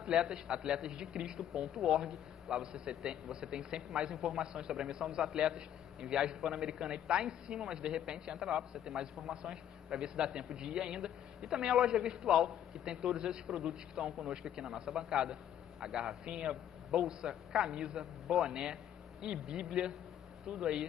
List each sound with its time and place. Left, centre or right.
0.0 s a man's voice: centre